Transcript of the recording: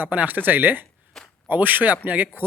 জাপানে আসতে চাইলে অবশ্যই আপনি আগে খোঁজ।